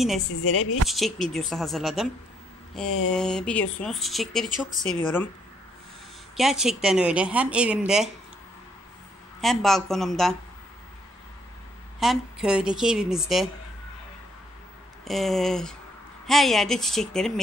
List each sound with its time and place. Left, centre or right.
0.3 s speech: left
0.8 s a woman's voice: centre
3.1 s a woman's voice: centre
6.3 s a woman's voice: centre
9.4 s a woman's voice: centre
12.0 s a woman's voice: centre
15.0 s a woman's voice: centre